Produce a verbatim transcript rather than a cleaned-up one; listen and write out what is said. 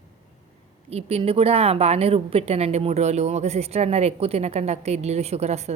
ఈ పిండి కూడా బాగానే రుబ్బు పెట్టానండి మూడు రోజులు. ఒక సిస్టర్ అన్నారు, ఎక్కువ తినకండి అక్క, ఇడ్లీలో షుగర్ వస్తుంది.